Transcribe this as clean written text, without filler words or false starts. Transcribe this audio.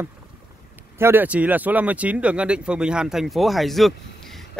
Theo địa chỉ là số 59 đường An Định, phường Bình Hàn, thành phố Hải Dương.